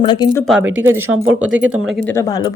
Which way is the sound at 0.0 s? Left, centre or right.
Centre.